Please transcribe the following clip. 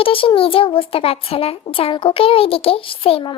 এটা সে নিজেও বুঝতে পারছে না। জাংকুকের ওইদিকে সেম।